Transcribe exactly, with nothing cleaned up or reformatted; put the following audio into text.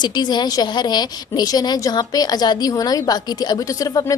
Cities हैं, शहर हैं, नेशन है जहाँ पे आज़ादी होना भी बाकी थी। अभी तो सिर्फ अपने।